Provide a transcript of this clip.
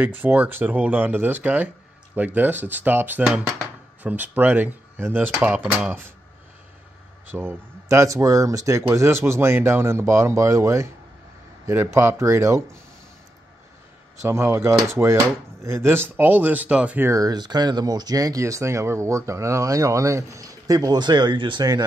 Big forks that hold on to this guy like this. It stops them from spreading and this popping off. So that's where our mistake was. This was laying down in the bottom, by the way. It had popped right out. Somehow it got its way out. All this stuff here is kind of the most jankiest thing I've ever worked on. And I know, and people will say, oh, you're just saying that.